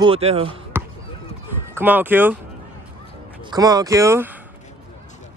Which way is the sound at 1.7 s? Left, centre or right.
Centre.